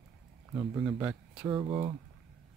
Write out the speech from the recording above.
I'm going to bring it back to turbo.